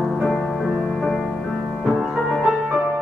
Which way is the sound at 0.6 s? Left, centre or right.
Centre.